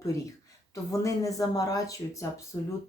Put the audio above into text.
Пиріг. То вони не заморачуються абсолютно.